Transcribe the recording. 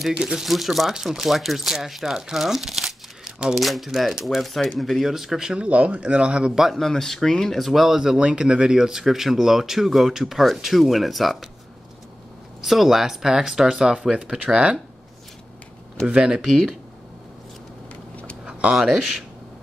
Did get this booster box from collectorscache.com. I'll link to that website in the video description below, and then I'll have a button on the screen as well as a link in the video description below to go to part 2 when it's up. So last pack starts off with Patrat, Venipede, Oddish,